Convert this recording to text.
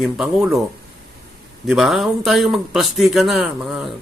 Pangulo. Di ba? Huwag tayo magplastika na, mga.